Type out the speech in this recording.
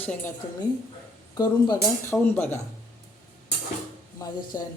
शेंगा तुम्ही करून बघा, खाऊन बघा. माझ्या चॅनल.